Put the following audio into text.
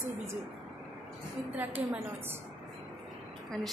Biju, Mitra K Manoj.